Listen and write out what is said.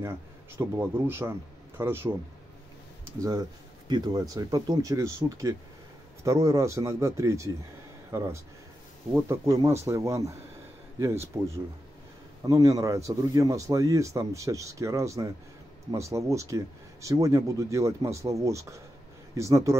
Что была груша, хорошо впитывается. И потом через сутки второй раз, иногда третий раз. Вот такое масло Иван я использую. Оно мне нравится. Другие масла есть, там всяческие разные масловоски. Сегодня буду делать масловоск из натурального.